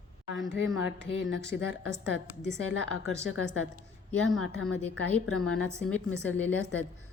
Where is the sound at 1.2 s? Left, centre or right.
Left.